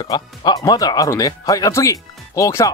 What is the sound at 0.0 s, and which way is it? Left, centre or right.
Speech, centre.